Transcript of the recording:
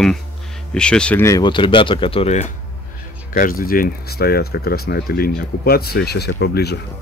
Еще сильнее. Вот ребята, которые каждый день стоят как раз на этой линии оккупации. Сейчас я поближе.